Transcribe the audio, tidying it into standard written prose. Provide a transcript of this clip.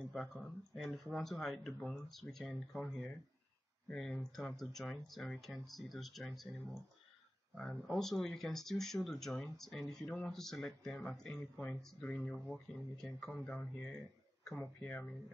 Back on. And if we want to hide the bones, we can come here and turn off the joints, and we can't see those joints anymore. And also you can still show the joints, and if you don't want to select them at any point during your working, you can come down here, come up here, I mean,